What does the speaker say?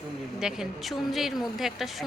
দেখেন চুনরির মধ্যে একটা।